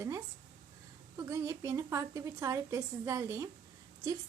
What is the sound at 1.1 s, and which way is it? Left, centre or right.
A woman's voice, centre.